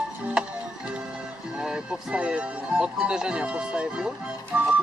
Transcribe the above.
Powstaje, od uderzenia powstaje wiór, a